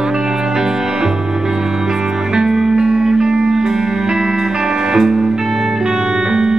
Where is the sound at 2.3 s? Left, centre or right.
Centre.